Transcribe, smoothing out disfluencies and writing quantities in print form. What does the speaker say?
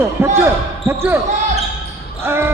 박준, 박준. 아.